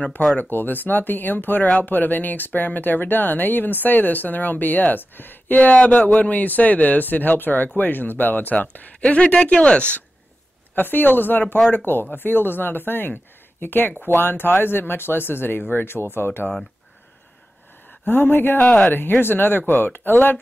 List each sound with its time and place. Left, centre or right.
0.4 s speech: left
9.0 s speech: left
10.7 s speech: left
18.0 s speech: left